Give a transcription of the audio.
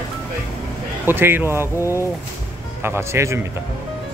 Potato하고 다 같이 해줍니다.